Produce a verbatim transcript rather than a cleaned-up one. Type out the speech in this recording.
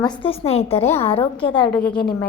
ನಮಸ್ತೆ ಸ್ನೇಹಿತರೆ, ಆರೋಗ್ಯದ ಅಡುಗೆಗೆ ನಿಮ್ಮ.